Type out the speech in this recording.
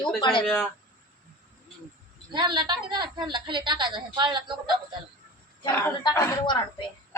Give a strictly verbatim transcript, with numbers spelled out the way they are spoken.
उकाड्यात. फॅनला टाकी त्याला, फॅनला खाली टाकायचा, हे पाळण्यात नको टाकू त्याला. फॅन कुठं टाकला तरी वराडतोय.